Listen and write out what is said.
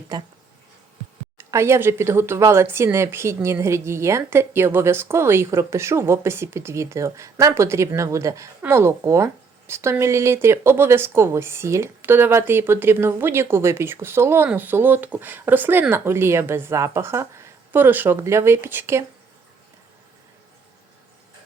А я вже підготувала всі необхідні інгредієнти і обов'язково їх пропишу в описі під відео. Нам потрібно буде молоко 100 мл, обов'язково сіль, додавати її потрібно в будь-яку випічку, солону, солодку, рослинна олія без запаха, порошок для випічки.